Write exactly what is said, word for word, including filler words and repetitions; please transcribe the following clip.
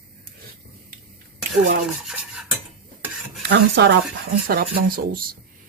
Wow. Ang sarap. Ang sarap ng sauce.